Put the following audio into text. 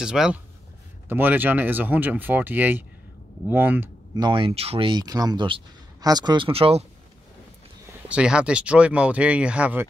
As well, the mileage on it is 148,193 kilometers. Has cruise control. So you have this drive mode here. You have